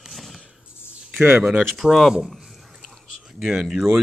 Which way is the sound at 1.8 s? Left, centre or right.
Centre.